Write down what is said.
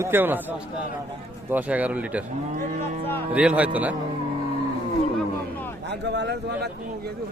দুধ কেমন আছে? 10-11 লিটার। রিয়েল হয়তো না?